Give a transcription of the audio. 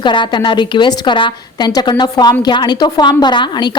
करा, त्यांना रिक्वेस्ट करा, त्यांच्याकडनं फॉर्म घ्या आणि तो फॉर्म भरा आणि.